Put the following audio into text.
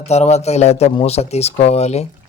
తర్వాత ఇలా అయితే మూస తీసుకోవాలి.